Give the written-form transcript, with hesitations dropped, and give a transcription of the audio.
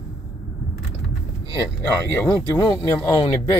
Yeah, oh, yeah, Whoop them on the bay.